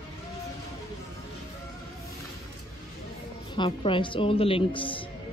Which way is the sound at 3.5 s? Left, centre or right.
Centre.